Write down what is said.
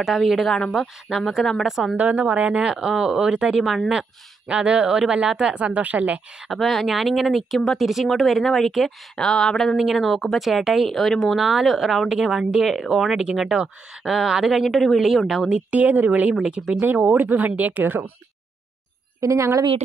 ആ വീട് കാണുമ്പോൾ നമുക്ക് നമ്മുടെ സ്വന്തമെന്ന് പറയാൻ ഒരു തരി മണ്ണ്, അത് ഒരു വല്ലാത്ത സന്തോഷമല്ലേ. അപ്പോൾ ഞാനിങ്ങനെ നിൽക്കുമ്പോൾ തിരിച്ചിങ്ങോട്ട് വരുന്ന വഴിക്ക് അവിടെ നിന്നിങ്ങനെ നോക്കുമ്പോൾ ചേട്ടായി ഒരു 3-4 റൗണ്ടിങ്ങനെ വണ്ടി ഹോണടിക്കും കേട്ടോ. അത് കഴിഞ്ഞിട്ടൊരു വിളിയുണ്ടാവും, നിത്യേന്നൊരു വിളിയും വിളിക്കും. പിന്നെ ഞാൻ ഓടിപ്പോയി വണ്ടിയെ കയറും. പിന്നെ ഞങ്ങൾ വീട്ടിൽ.